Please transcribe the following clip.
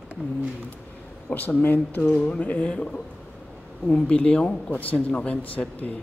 Orsamentu ne'e 1 bilhão 497.